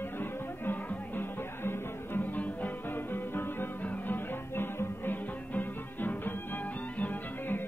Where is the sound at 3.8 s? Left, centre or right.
Left.